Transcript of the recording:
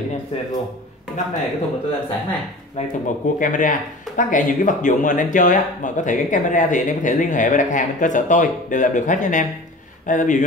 Anh em xem luôn. Cái nắp này, cái thùng mà tôi làm sẵn này, đây thùng bầu cua camera. Tất cả những cái vật dụng mà anh em chơi á mà có thể gắn camera thì anh em có thể liên hệ và đặt hàng bên cơ sở tôi đều làm được hết nha anh em. Đây là ví dụ.